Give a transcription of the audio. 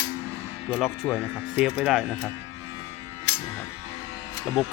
ตัวล็อกช่วยนะครับ save ไว้ได้นะครับ นะครับ ระบบ